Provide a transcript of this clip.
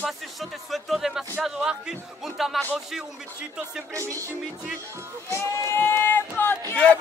Fácil, yo te suelto demasiado ágil. Un Tamagotchi, un bichito, siempre michi michi. ¡Tiempo, tiempo!